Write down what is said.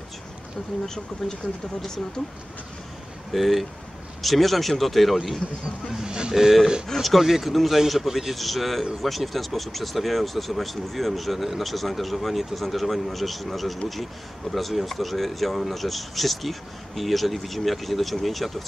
Pan, panie marszałku, będzie kandydował do Senatu? Przymierzam się do tej roli. Aczkolwiek no, tutaj muszę powiedzieć, że właśnie w ten sposób przedstawiając to, co Państwu mówiłem, że nasze zaangażowanie to zaangażowanie na rzecz ludzi, obrazując to, że działamy na rzecz wszystkich i jeżeli widzimy jakieś niedociągnięcia, to